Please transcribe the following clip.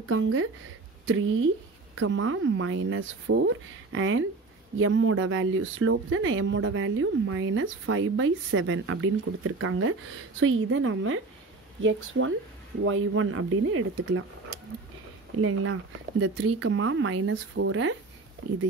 இருக்காங்க 3, -4 and எம்மோட value slope தான், எம்மோட value -5/7 அப்படின்னு கொடுத்துருக்காங்க. ஸோ இதை நம்ம x1 y1 அப்படின்னு எடுத்துக்கலாம் இல்லைங்களா? இந்த 3, -4 இது.